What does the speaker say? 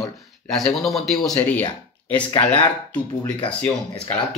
La segundo motivo sería escalar tu publicación, escalar tu